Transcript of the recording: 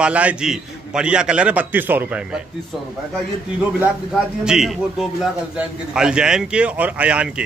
वाला है जी, बढ़िया कलर है, 3200 रुपए में। 3200 रुपए का। ये तीनों ब्लॉक दिखा दिए जी। वो दो ब्लॉक अलजैन के, अलजैन के और अयान के।